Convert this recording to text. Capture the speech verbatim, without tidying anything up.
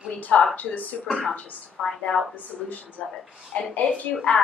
We talk to the superconscious to find out the solutions of it. And if you ask,